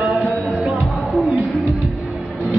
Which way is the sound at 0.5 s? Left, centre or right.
Centre.